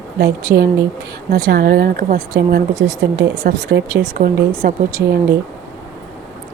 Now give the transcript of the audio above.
Like చేయండి. నా channel కనుక ఫస్ట్ టైం కనుక చూస్తుంటే సబ్స్క్రైబ్ చేసుకోండి, సపోర్ట్ చేయండి.